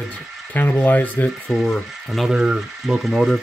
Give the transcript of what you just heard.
Cannibalized it for another locomotive.